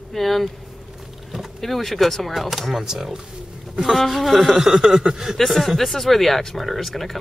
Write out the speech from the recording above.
Man, maybe we should go somewhere else. I'm unsettled. This is where the axe murderer is gonna come.